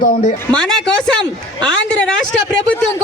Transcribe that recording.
మన కోసం ఆంధ్ర రాష్ట్ర ప్రభుత్వం.